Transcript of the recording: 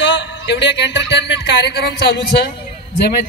एवढी एक एंटरटेनमेंट कार्यक्रम चालू छ, जेमे।